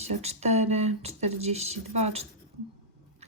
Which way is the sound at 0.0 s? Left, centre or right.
Centre.